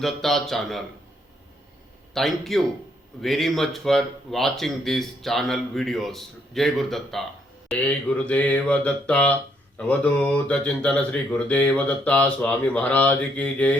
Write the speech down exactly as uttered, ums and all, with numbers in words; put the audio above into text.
Datta channel. Thank you very much for watching this channel videos. Jai Gurudatta. Jai Gurudeva Datta. Avadhuta Chintana Shri Gurudeva Datta Swami Maharaj ki Jai.